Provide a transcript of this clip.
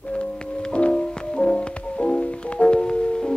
(no speech)